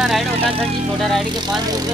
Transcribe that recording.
Ride होता है sir जी, छोटा राइड के 5 रुपये।